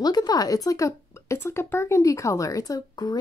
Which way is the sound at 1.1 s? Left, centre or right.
Left.